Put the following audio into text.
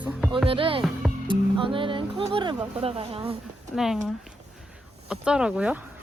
오늘은 콩불을 먹으러 가요. 네. 어쩌라고요?